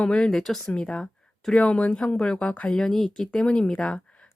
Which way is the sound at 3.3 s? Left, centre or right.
Left.